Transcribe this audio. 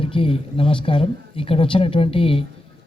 అందరికీ నమస్కారం. ఇక్కడ వచ్చినటువంటి